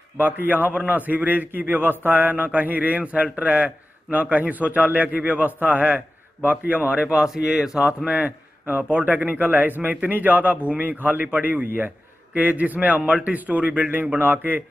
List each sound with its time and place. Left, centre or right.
0.2 s a man's voice: right
7.2 s speech: centre
8.9 s a man's voice: right
14.1 s a man's voice: right